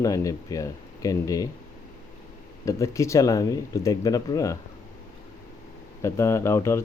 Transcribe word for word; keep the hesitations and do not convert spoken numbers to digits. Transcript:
Nine ampere candy. এটাতে কী চালাই আমি একটু দেখবেন আপনারা। এটা রাউটার।